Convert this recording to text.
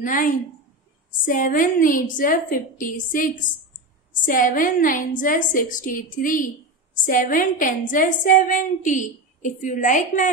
9. 7 8s are 56. 7 9s are 63. 7 10s are 70. If you like my